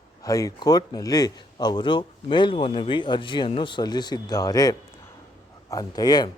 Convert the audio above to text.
ಹೈಕೋರ್ಟ್ನಲ್ಲಿ ಅವರು ಮೇಲ್ಮನವಿ ಅರ್ಜಿಯನ್ನು ಸಲ್ಲಿಸಿದ್ದಾರೆ. ಅಂತೆಯೇ.